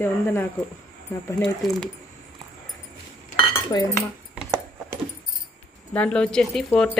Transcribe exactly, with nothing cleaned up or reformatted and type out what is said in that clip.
ఉంది నాకు, నా పని అయిపోయింది. పోయమ్మ. దాంట్లో వచ్చేసి ఫోర్.